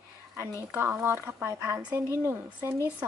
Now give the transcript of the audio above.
อันนี้ก็เอาลอดเข้าไปผ่านเส้นที่ 1 เส้นที่